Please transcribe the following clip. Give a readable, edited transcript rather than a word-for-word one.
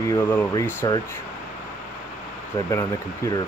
You a little research, because I've been on the computer